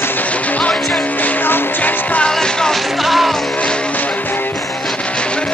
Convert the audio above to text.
Ojciec zginął gdzieś daleko stąd.